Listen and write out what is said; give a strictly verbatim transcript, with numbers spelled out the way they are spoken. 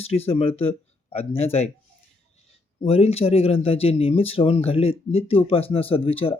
श्री समर्थ आज्ञाच आहे. वरील चारी ग्रंथांचे नियमित श्रवण घडले, नित्य उपासना, सद्विचार.